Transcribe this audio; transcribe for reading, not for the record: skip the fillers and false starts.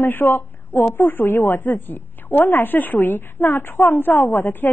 们说：我不属于我自己，我乃是属于那创造我的天。